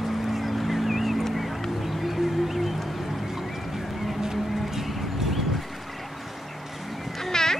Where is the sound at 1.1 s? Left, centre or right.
Centre.